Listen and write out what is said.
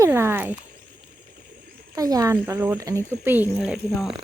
หลาย ตะยานปลารดอันนี้คือปิงอะไรพี่น้อง.